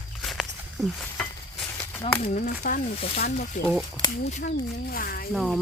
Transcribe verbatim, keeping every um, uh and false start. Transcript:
ลองถึงมันฟันก็ฟันบ่เปลี่ยน โอ้ หมูทั้งยังหลาย หน่อ